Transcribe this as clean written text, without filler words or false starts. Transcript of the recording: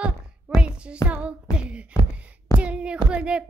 Races.